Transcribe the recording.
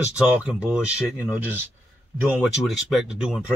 Just talking bullshit, you know, just doing what you would expect to do in prison.